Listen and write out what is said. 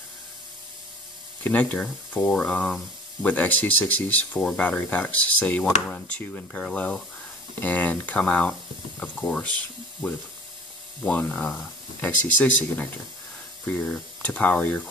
Connector for with XT60s for battery packs. Say you want to run two in parallel and come out, of course, with one XT60 connector for your to power your